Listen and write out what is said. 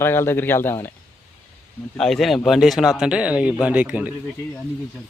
దగ్గరికి వెళ్దామని. అయితే నేను బండి వేసుకుని వస్తుంటే ఈ బండి ఎక్కిండు. అన్ని చేశాడు.